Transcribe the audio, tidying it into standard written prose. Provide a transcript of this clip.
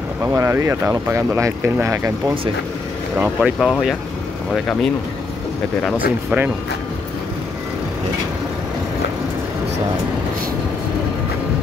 Vamos a Juana Díaz, estábamos pagando las externas acá en Ponce. Pero vamos por ahí para abajo ya, vamos de camino. Veteranos sin freno. Tú sabes.